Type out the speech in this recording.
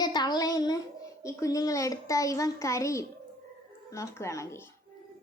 തള്ളയിന്ന് ഈ കുഞ്ഞുങ്ങളെടുത്താൽ ഇവൻ കരയും. നോക്കുകയാണെങ്കിൽ.